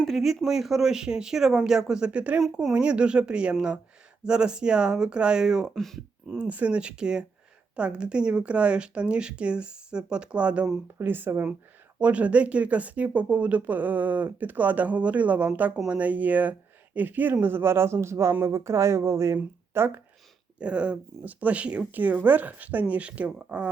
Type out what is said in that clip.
Привіт, мої хороші! Щиро вам дякую за підтримку, мені дуже приємно. Зараз я викраю синочки, так, дитині викраю штанішки з подкладом флісовим. Отже, декілька слів по поводу підклада говорила вам. Так, у мене є ефір, ми разом з вами викраювали так, з плащівки верх штанішків, а